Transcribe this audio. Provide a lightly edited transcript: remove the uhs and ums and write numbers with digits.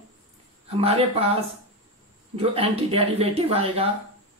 हमारे पास जो anti derivative आएगा।